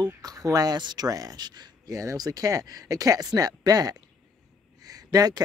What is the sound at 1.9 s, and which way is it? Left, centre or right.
Speech, right.